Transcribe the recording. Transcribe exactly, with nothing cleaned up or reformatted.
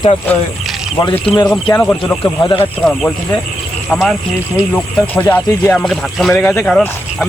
বলে যে তুমি এরকম কেন করছো, লোককে ভয় দেখাচ্ছ কেন? বলছে যে আমার সেই সেই লোকটার খোঁজে আছে যে আমাকে ধাক্কা মেরে গেছে, কারণ আমি।